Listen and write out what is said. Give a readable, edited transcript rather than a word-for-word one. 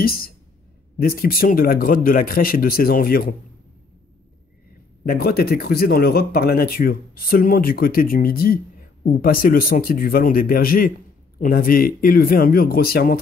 Description de la grotte de la Crèche et de ses environs. La grotte était creusée dans le roc par la nature. Seulement du côté du midi, où passait le sentier du vallon des bergers, on avait élevé un mur grossièrement.